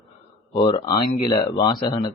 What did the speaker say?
ஓர் ஆங்கில வாசகனுக்கு.